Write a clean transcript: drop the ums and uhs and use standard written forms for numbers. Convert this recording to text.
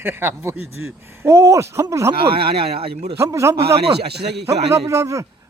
안 보이지. 오, 3분, 3분. 아니, 아직 멀었어. 3분, 3분, 3분. 아니, 시작이 그거 아니에요. 3분, 3분, 3분.